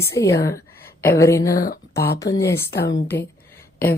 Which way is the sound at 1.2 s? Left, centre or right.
Centre.